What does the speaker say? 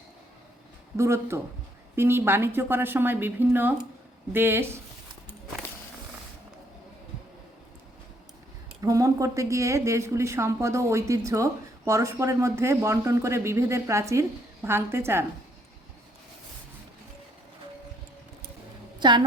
দূরত্ব। তিনি বাণিজ্য করার সময় বিভিন্ন দেশ ভ্রমণ করতে গিয়ে দেশগুলির সম্পদ ও ঐতিহ্য পরস্পরের মধ্যে বন্টন করে বিভেদের প্রাচীর ভাঙতে চান। 4।